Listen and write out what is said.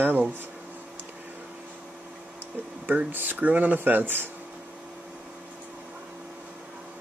Mammals. Birds screwing on a fence.